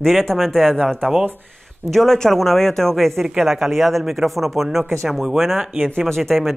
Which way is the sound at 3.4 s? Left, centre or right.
Centre.